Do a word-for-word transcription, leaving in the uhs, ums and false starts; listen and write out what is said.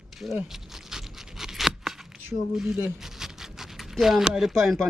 Yeah. Trouble did there. Can't buy the pine pan.